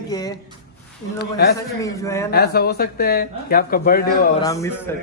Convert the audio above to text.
कि इन लोगों ने सच में जो है ना, ऐसा हो सकता है कि आपका बर्थडे हो और हम मिस।